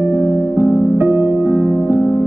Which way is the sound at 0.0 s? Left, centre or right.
Right.